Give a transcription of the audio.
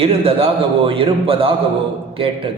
இருந்ததாகவோ இருப்பதாகவோ கேட்டது.